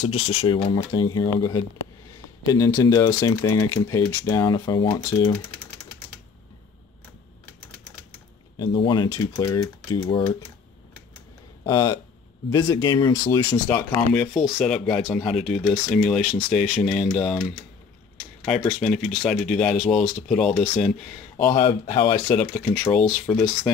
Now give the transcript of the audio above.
So just to show you one more thing here, I'll go ahead, hit Nintendo, same thing, I can page down if I want to. And the 1 and 2 player do work. Visit GameRoomSolutions.com. We have full setup guides on how to do this emulation station and Hyperspin if you decide to do that, as well as to put all this in. I'll have how I set up the controls for this thing.